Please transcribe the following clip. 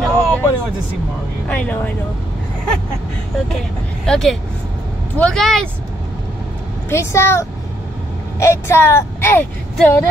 Nobody wants to see Mario. I know, I know. Okay. Well, guys, peace out. Hey, da.